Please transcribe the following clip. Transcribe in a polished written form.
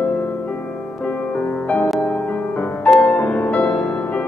(no speech)